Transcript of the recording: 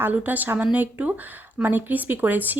আলুটা সামান্য একটু মানে ক্রিস্পি করেছি।